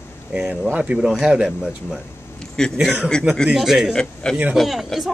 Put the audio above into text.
And a lot of people don't have that much money, you know, these days. You know, Yeah, it's